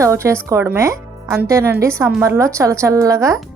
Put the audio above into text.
Serve చేసుకోవడమే. అంతేనండి, సమ్మర్లో చల్లచల్లగా.